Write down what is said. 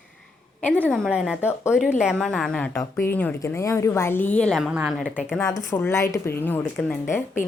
എന്നിട്ട് നമ്മളതിനകത്ത് ഒരു ലെമണാണ് കേട്ടോ പിഴിഞ്ഞു കൊടുക്കുന്നത്. ഞാൻ ഒരു വലിയ ലെമണാണ് എടുത്തേക്കുന്നത്. അത് ഫുള്ളായിട്ട് പിഴിഞ്ഞു കൊടുക്കുന്നുണ്ട്.